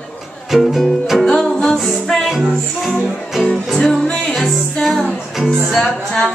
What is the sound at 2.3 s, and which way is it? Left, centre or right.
Music, centre.